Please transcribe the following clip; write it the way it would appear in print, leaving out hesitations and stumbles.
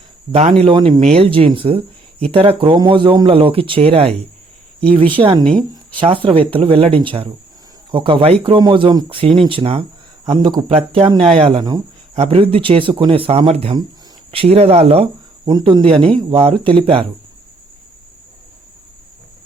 దానిలోని male jeans ఇతర క్రోమోజోమ్లలోకి చేరాయి. ఈ విషయాన్ని శాస్త్రవేత్తలు వెల్లడించారు. ఒక why chromosome క్షీణించినా అందుకు ప్రత్యామ్నాయాలను అభివృద్ధి చేసుకునే సామర్థ్యం క్షీరదాల్లో ఉంటుంది అని వారు తెలిపారు.